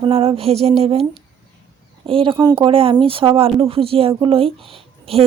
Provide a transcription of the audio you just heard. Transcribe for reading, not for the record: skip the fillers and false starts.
আপনারা ভেজে নেবেন। এইরকম করে আমি সব আলু ভুজিয়াগুলোই।